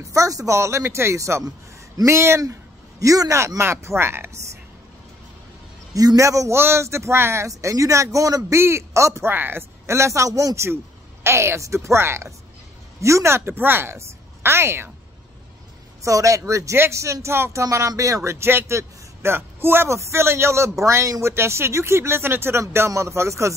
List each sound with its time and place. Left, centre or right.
0.0 s speech: right
3.0 s speech: right
5.9 s speech: right
8.5 s speech: right
9.3 s a woman's voice: right
16.0 s a man's voice: right